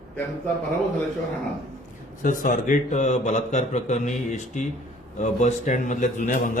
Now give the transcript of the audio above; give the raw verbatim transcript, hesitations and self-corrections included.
त्यांचा पराभव झाल्याशिवाय राहणार नाही. सर, स्वारगेट अ, बलात्कार प्रकरणी S T bus स्टँडमधल्या जुन्या भंगार.